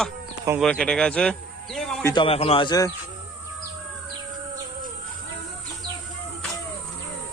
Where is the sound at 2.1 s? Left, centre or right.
Centre.